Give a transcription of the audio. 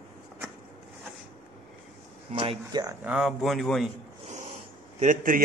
My God. بۆنی بۆنی.